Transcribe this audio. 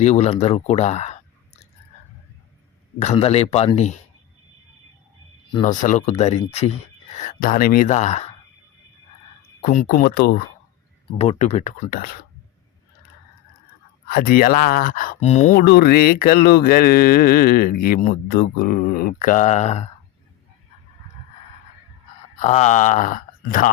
దేవులందరూ కూడా గంధలేపాన్ని నొసలకు ధరించి దాని మీద కుంకుమతో బొట్టు పెట్టుకుంటారు. అది ఎలా? మూడు రేఖలు గల్గి ముద్దు గుల్క ఆ.